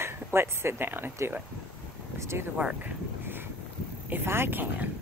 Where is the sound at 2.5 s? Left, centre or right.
Centre.